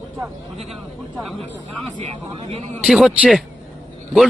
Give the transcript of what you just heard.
ঠিক হচ্ছে। গোল।